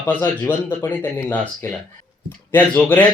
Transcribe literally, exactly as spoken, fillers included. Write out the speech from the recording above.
सापाचा जिवंतपणे त्यांनी नाश केला. त्या जोगऱ्या.